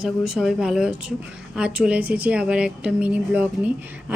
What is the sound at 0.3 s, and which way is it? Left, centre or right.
Speech, centre.